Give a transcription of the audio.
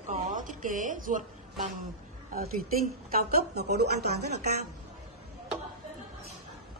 Có thiết kế ruột bằng thủy tinh cao cấp và có độ an toàn rất là cao.